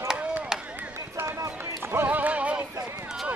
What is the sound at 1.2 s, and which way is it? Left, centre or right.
Run, right.